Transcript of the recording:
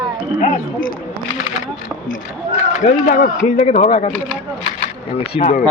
এই দেখো, খিলটাকে ধরো একাতে।